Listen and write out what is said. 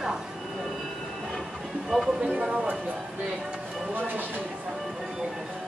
Poco per 네.